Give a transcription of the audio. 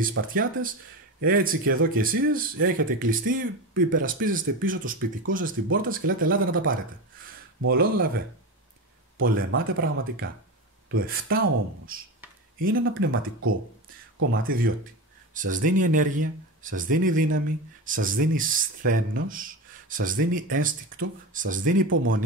Σπαρτιάτες, έτσι και εδώ και εσείς έχετε κλειστεί, υπερασπίζεστε πίσω το σπιτικό σας στην πόρτα σας και λέτε ελάτε να τα πάρετε. Μολόν λαβέ. Πολεμάτε πραγματικά. Το 7 όμως είναι ένα πνευματικό κομμάτι, διότι σας δίνει ενέργεια, σας δίνει δύναμη, σας δίνει σθένος, σας δίνει ένστικτο, σας δίνει υπομονή.